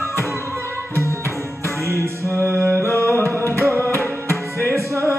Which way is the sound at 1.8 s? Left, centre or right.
Right.